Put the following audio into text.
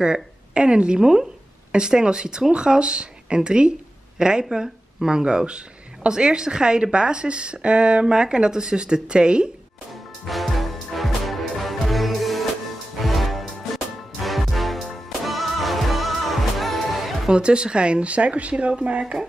En een limoen, een stengel citroengras en 3 rijpe mango's. Als eerste ga je de basis maken en dat is dus de thee. Ondertussen ga je een suikersiroop maken.